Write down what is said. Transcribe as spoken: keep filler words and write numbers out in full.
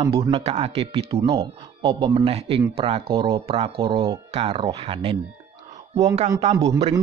Tambuh nekakake pituna, apa meneh ing prakara-prakara karohanen. Wong kang tambuh mring.